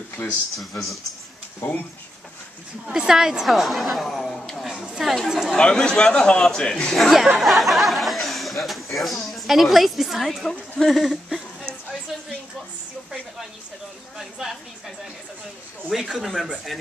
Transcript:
Place to visit? Home? Besides home. Besides home. Home is where the heart is. Yeah. Yes. Any place besides home? I was wondering what's your favourite line you said on Burning? Because I asked these guys earlier, so I was wondering what's your We couldn't remember any.